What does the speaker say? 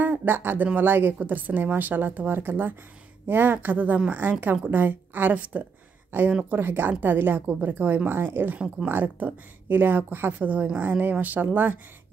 Dhac haddana malaayigay ku darsanay, maasha Allah, tabaaraka Allah. Yaa qadada macaankan ku dhahay, carafta ayuuna qurux gacantaada Ilaah ku baraka, hooy macaan, ilxun kuma aragto, Ilaaha ku xafid, hooy macaaney, maasha Allah.